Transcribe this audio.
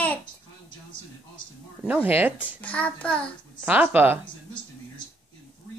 No hit. Papa. Papa.